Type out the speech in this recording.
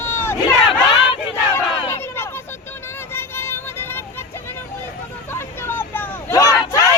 জিন্দাবাদ, জিন্দাবাদ। সত্ত্বেও নানা জায়গায় আমাদের আটকাচ্ছে কেন পুলিশ প্রশাসন? জবাব দাও। জবাব চাই।